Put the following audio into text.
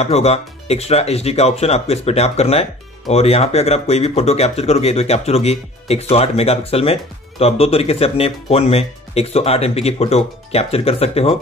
पे होगा extra HD का ऑप्शन, आपको इस पर टैप करना है और यहाँ पे अगर आप कोई भी फोटो कैप्चर करोगे तो कैप्चर होगी 108 मेगापिक्सल में। तो आप दो तरीके से अपने फोन में 108 MB की फोटो कैप्चर कर सकते हो।